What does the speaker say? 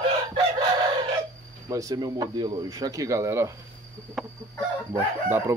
Vai ser meu modelo hoje. Aqui, galera, ó. Dá pra